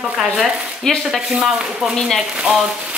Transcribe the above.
Pokażę. Jeszcze taki mały upominek od